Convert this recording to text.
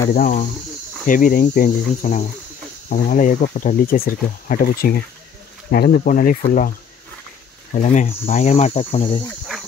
தான் heavy rain பேஞ்சிச்சுன்னு சொன்னாங்க. அதனால் ஏகப்பட்ட லீச்சஸ் இருக்குது, அட்டைப்பூச்சிங்க. நடந்து போனாலே ஃபுல்லாக எல்லாமே பயங்கரமாக அட்டாக் பண்ணுது.